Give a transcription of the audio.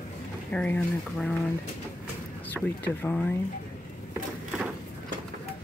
Ariana Grande, Sweet Divine.